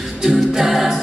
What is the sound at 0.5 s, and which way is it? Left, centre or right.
A capella, centre.